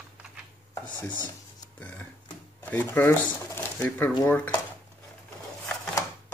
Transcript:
This is the paperwork.